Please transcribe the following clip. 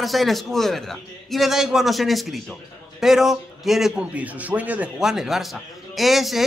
Barça el escudo de verdad. Y le da igual no ser inscrito. Pero quiere cumplir su sueño de jugar en el Barça. Ese